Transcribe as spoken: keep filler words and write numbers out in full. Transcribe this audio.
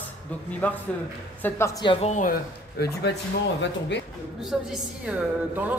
Donc mi-mars, euh, cette partie avant euh, euh, du bâtiment va tomber. Nous sommes ici euh, dans l'ancien